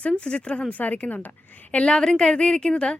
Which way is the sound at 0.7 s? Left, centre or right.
Left.